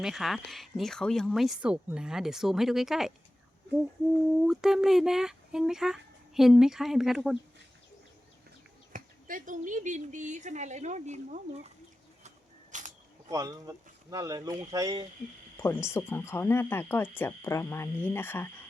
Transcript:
ไหมคะ นี่เขายังไม่สุกนะ เดี๋ยวซูมให้ดูใกล้ๆ โอ้โหเต็มเลยแม่เห็นไหมคะ เห็นไหมคะ เห็นไหมคะทุกคน แต่ตรงนี้ดินดีขนาดเลยเนาะดินเหมาะเหมาะ เมื่อก่อนนั่นเลยลุงใช้ ผลสุกของเขาหน้าตาก็จะประมาณนี้นะคะ